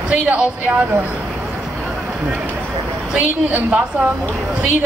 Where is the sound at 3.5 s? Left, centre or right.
Right.